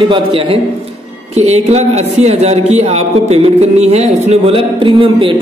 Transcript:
बात क्या है कि 1,80,000 की आपको पेमेंट करनी है। उसने बोला प्रीमियम पे।